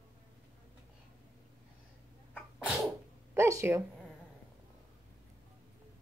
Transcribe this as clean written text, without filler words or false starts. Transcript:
Bless you.